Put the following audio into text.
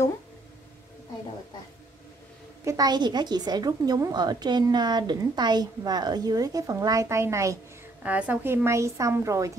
Tay đâu rồi ta? Cái tay thì các chị sẽ rút nhúng ở trên đỉnh tay và ở dưới cái phần lai tay này. Sau khi may xong rồi.